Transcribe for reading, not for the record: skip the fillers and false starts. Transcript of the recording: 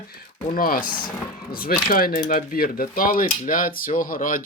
У нас звичайний набір деталей для цього.